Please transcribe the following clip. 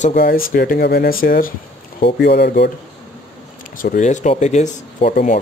What's up guys, creating awareness here. Hope you all are good. So today's topic is photomorphism.